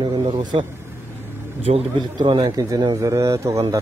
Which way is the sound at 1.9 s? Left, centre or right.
Right.